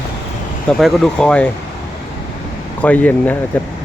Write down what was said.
ต่อไปก็ดูคอย คอยเย็นนะอาจจะ